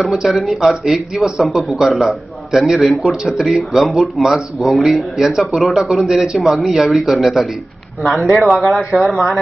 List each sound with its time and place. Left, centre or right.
0.0 s speech: centre
8.4 s speech: centre
8.6 s speech: centre